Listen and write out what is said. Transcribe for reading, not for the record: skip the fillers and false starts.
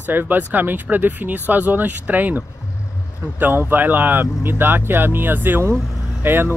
Serve basicamente para definir suas zonas de treino. Então vai lá, me dá que a minha Z1 é no